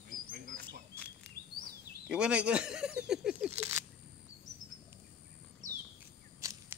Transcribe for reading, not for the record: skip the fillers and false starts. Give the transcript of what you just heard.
Qué bueno.